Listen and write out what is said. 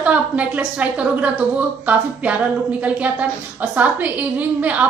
का आप necklace try करोगे ना तो वो काफी प्यारा लुक निकल के आता है। और साथ में इयरिंग में आप